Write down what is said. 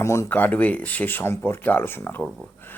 কেমন কাটবে সে সম্পর্কে আলোচনা করব।